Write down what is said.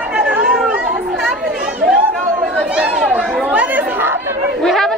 What is happening? What is happening? We have